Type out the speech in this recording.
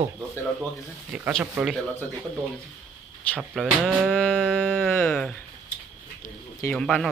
Thì có chập rồi đi. Chập rồi nữa. Chỉ dùng ba nó.